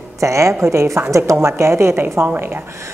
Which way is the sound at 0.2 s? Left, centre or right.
Right.